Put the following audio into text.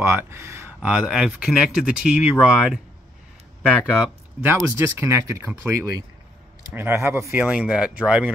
I've connected the TV rod back up. That was disconnected completely, and I have a feeling that driving it